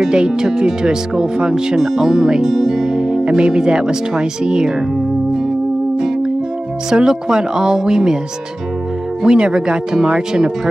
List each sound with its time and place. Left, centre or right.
0.0 s speech: centre
6.9 s speech: centre
9.2 s speech: centre